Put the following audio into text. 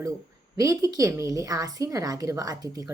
ವೇದಿಕೆಯ ಮೇಲೆ ಆಸೀನರಾಗಿರುವ ಅತಿಥಿಗಳು.